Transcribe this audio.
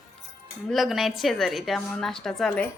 लग्न आहेत शेजारी, त्यामुळे नाश्ता चालू आहे.